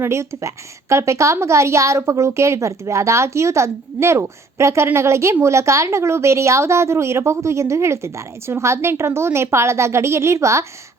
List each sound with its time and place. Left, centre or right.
0.0 s a woman's voice: right